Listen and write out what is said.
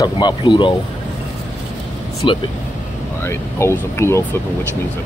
Talking about Pluto flipping, all right? Opposing Pluto flipping, which means that